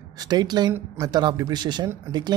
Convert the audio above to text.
Straight line method of depreciation, decline.